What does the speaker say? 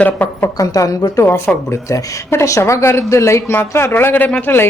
ಥರ ಪಕ್ ಪಕ್ ಅಂತ ಅಂದ್ಬಿಟ್ಟು ಆಫ್ ಆಗಿಬಿಡುತ್ತೆ. ಬಟ್ ಆ ಶವಾಗಾರದ ಲೈಟ್ ಮಾತ್ರ, ಅದರೊಳಗಡೆ ಮಾತ್ರ ಲೈಟ್.